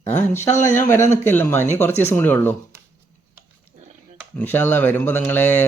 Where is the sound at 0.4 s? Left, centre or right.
Centre.